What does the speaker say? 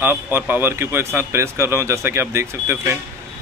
Up और power की को एक साथ प्रेस कर रहा हूँ, जैसा कि आप देख सकते हो फ्रेंड।